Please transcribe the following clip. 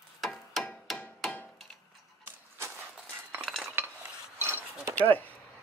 Okay.